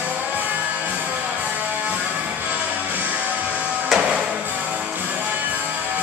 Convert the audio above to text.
(no speech)